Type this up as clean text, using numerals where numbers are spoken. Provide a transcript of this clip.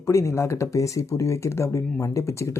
எப்படி நிலா கிட்ட பேசி புரிய வைக்கிறது அப்படின்னு மண்டை பிச்சுக்கிட்டு.